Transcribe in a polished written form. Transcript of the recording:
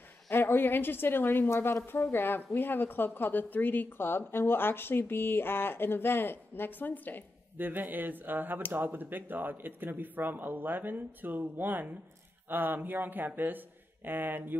Or you're interested in learning more about a program, we have a club called the 3D Club, and we'll actually be at an event next Wednesday. The event is Have a Dog with a Big Dog. It's going to be from 11 to 1 here on campus, and you